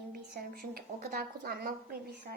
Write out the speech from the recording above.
Bilgisayarım çünkü o kadar kullanmak bilgisayar.